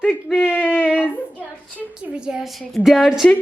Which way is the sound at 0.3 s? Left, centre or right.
Left.